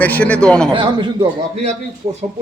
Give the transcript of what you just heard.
মেশিনে দোয়ানো হবে। হ্যাঁ, এখন মেশিন দেবো। আপনি আপনি সম্পূর্ণ।